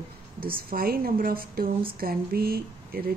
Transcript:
This 5 number of terms can be written.